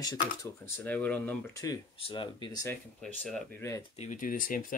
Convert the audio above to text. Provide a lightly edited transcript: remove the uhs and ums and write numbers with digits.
Initiative token. So now we're on number 2, so that would be the second player, so that would be red. They would do the same thing.